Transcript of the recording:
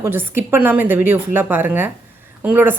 கொஞ்சம் ஸ்கிப் பண்ணாமல் இந்த வீடியோ ஃபுல்லாக பாருங்கள். உங்களோட.